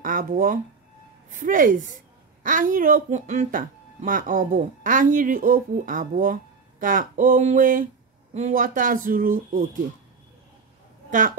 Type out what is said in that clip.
Abụọ. Phrase, ahịrịokwu nta ma ọ bụ ahịrịokwu abụọ ka o nwee nghọta zuru oke. Ka.